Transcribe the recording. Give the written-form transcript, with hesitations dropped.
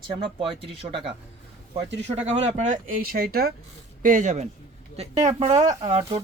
আমরা 3500 টাকা। 3500 টাকা হলে আপনারা এই শাড়িটা পেয়ে যাবেন। তো আপনারা।